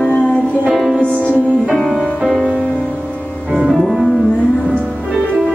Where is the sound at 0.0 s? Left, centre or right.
Left.